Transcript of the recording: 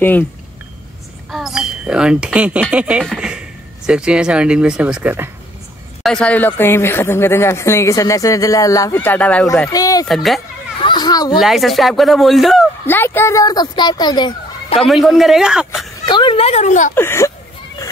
17 16 या 17 में से बस कर रहा है। भाई सारे लोग कहीं भी खत्म करते हैं। नेक्स्ट अल्लाह हाफिज़, tata bye bye. थक गए? हाँ, लाइक सब्सक्राइब कर दो, बोल दो। लाइक कर दो और सब्सक्राइब कर दे। कमेंट कौन करेगा? कमेंट मैं करूंगा।